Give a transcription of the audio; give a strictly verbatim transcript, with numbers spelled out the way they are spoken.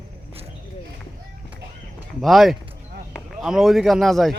ভাই, আমরা ওইদিকে আর না যাই।